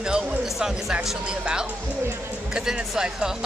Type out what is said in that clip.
Know what the song is actually about, because then it's like, oh.